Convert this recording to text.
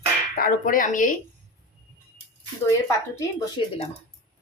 তার উপরে আমি এই দইয়ের পাত্রটি বসিয়ে দিলাম।